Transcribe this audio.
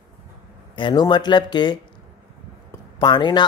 એનું મતલબ કે પાણીના.